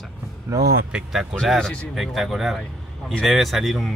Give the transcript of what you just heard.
No, espectacular, Sí, muy espectacular. guay, muy guay. Y debe salir un